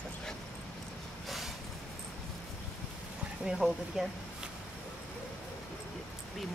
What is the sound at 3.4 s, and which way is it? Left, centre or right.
Speech, centre.